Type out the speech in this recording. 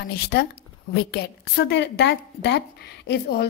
Punish the wicked. So that is all.